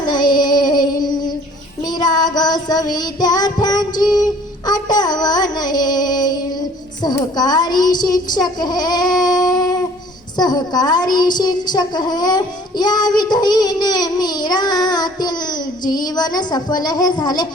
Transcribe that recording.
येईल. मिरागस विद्यार्थ्यांची आठवण येईल. सहकारी शिक्षक हे, सहकारी शिक्षक हे, या विधीने मीरातील जीवन सफल हे झाले.